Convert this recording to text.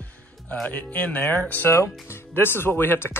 it in there. So this is what we have to